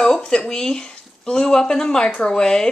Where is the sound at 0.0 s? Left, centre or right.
Centre.